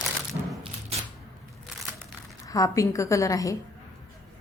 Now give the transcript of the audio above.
हा pink colour आहे.